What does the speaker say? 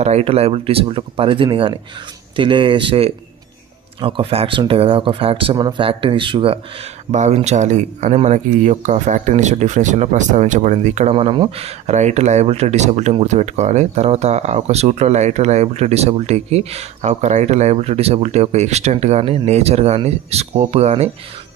Right, liability, disability ఒక పరిధిని కానీ తెలియజేసే ఒక ఫ్యాక్ట్స్ ఉంటాయి కదా, ఒక ఫ్యాక్ట్స్ మనం ఫ్యాక్ట్ ఇన్ ఇష్యూగా భావించాలి అని మనకి ఈ యొక్క fact in issue డెఫినేషన్లో ప్రస్తావించబడింది. ఇక్కడ మనము రైట్, లయబిలిటీ, డిసబిలిటీని గుర్తుపెట్టుకోవాలి. తర్వాత ఆ ఒక సూట్లో రైట్, లయబిలిటీ, డిసబిలిటీకి ఆ ఒక right, liability, disability యొక్క ఎక్స్టెంట్ కానీ, నేచర్ కానీ, స్కోప్ కానీ.